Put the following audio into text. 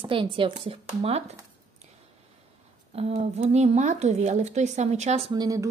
Консистенція всіх помад. Вони матові, але в той самий час вони не дуже.